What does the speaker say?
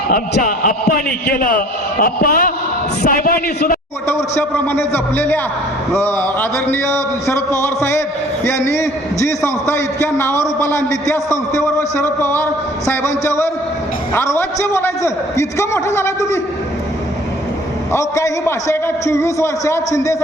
आमच्या आप्पांनी केलं. आप्पा साहेबांनी सुद्धा. वटवृक्षाप्रमाणे जपलेल्या आदरणीय शरद पवार साहेब यांनी जी संस्था इतक्या नावारूपाला आणली, त्या संस्थेवर व शरद पवार साहेबांच्यावर अर्वाच्य बोलायचं, इतकं मोठं झालंय तुम्ही. अहो, काय ही भाषा आहे का? 24 वर्षात शिंदे.